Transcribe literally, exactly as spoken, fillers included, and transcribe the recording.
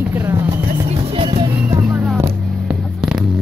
Hezky červený kamarád.